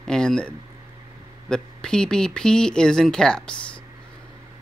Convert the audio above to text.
And the PBP is in caps.